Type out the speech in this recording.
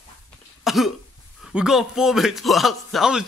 We got 4 minutes for ourselves.